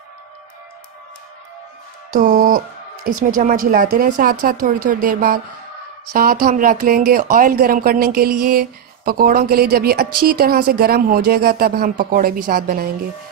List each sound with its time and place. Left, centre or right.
2.0 s speech: right